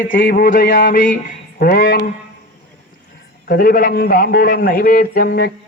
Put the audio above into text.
பூஜயாமி. ஓம் கதிரிபலம் தாம்பூலம் நைவேத்தியம்.